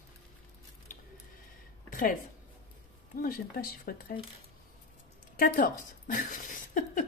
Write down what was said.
13. Moi, j'aime pas le chiffre 13. 14.